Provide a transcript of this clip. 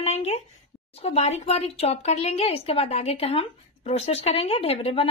बनाएंगे। इसको बारीक बारीक चॉप कर लेंगे। इसके बाद आगे का हम प्रोसेस करेंगे ढेबरे बना।